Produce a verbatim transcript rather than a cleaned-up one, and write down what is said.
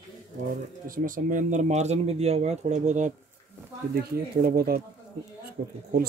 और इसमें सब में अंदर मार्जिन भी दिया हुआ है, थोड़ा बहुत आप ये देखिए, थोड़ा बहुत आप उसको तो खोल।